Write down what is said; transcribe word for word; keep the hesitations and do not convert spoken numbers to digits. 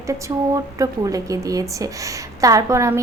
একটা ছোট্ট ফুল এঁকে দিয়েছে। তারপর আমি।